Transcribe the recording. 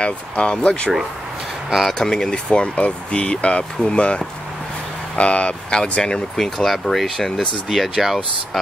Have luxury coming in the form of the Puma Alexander McQueen collaboration. This is the Ajaos